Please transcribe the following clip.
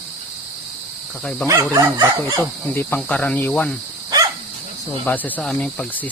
Kakaibang uri ng bato ito, hindi pangkaraniwan. So base sa aming.